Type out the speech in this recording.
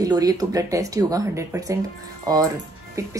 हो रही है तो ब्लड टेस्ट ही होगा 100%। और।